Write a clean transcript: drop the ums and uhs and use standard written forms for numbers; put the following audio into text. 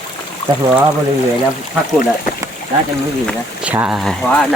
แต่ผมว่าบริเวณนี้ผักกูดอะน่าจะไม่มีนะ ใช่ เพราะว่า